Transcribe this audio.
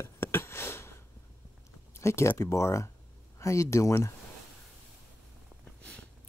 Hey, Capybara. How you doing?